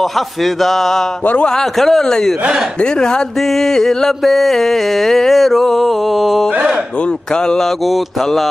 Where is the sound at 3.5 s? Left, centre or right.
Centre.